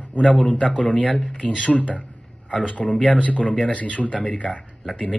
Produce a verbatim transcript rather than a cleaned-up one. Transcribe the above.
Una voluntad colonial que insulta a los colombianos y colombianas, insulta a América Latina.